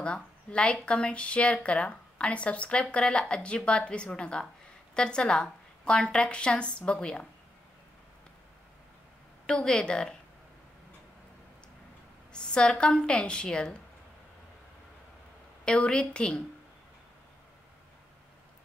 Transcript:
बघा, like, comment, share करा आणि सबस्क्राईब करायला अजिबात विसरू नका. तर चला, कॉन्ट्रॅक्शन्स बघूया. Together, circumstantial, everything.